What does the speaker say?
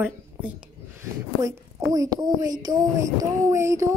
Wait, wait, wait, oh, wait, oh, wait, oh, wait.